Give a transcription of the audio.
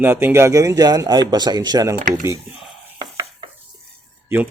Natin gagawin dyan ay basain siya ng tubig. Yung